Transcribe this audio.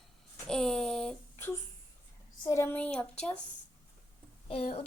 Tuz seramiği yapacağız. O